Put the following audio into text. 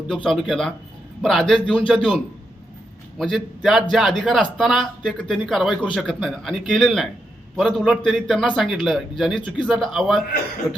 उद्योग चालू केला. बरं, आदेश देऊनच्या देऊन म्हणजे त्यात ज्या अधिकार असताना ते त्यांनी कारवाई करू शकत नाही आणि केलेलं नाही. परत उलट त्यांनी त्यांना सांगितलं की ज्यांनी चुकीचा अहवाल.